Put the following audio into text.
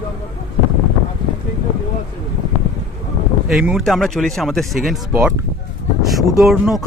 এই মুহূর্তে আমরা চলেছি আমাদের সেকেন্ড স্পট সুবর্ণ।